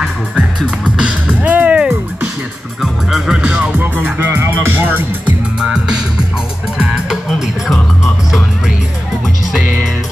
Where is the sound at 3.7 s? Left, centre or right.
Right.